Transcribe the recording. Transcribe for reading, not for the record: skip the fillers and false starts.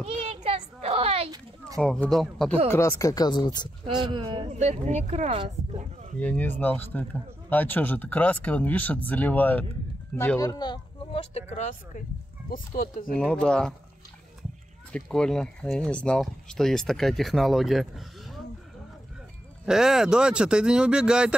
Ника, стой! О, видал? А тут краска, оказывается. Да это не краска. Я не знал, что это. А что же это краской, вон, видишь, это заливают, делают. Наверное, ну может и краской. Пустоты заливают. Ну да. Прикольно. Я не знал, что есть такая технология. Доча, ты не убегай.